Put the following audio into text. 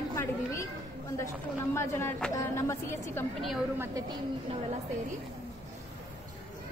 ಮಾಡಿದ್ದೀವಿ ಒಂದಷ್ಟು ನಮ್ಮ ಜನ, ನಮ್ಮ CSC ಕಂಪನಿಯವರು ಮತ್ತು ಟೀಮ್ನವರೆಲ್ಲ ಸೇರಿ.